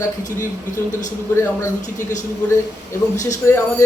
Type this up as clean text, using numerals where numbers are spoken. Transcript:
খিচুড়ি বিতরণ থেকে শুরু করে আমরা লুচি থেকে শুরু করে এবং বিশেষ করে আমাদের।